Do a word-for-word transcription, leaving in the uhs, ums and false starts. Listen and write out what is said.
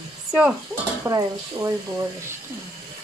Все, справилась. Ой, боже.